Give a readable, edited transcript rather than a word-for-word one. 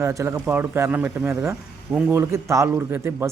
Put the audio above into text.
చిలకపాడు, పేర్నమిట్ట మీదుగా ఒంగోలుకి, తాళ్ళూరుకి అయితే బస్సు.